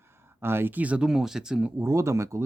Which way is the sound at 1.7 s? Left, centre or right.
Right.